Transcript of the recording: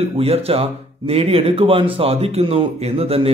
ഉയർച്ച നേടിയെടുക്കുവാൻ സാധിക്കുന്നു എന്ന് തന്നെ.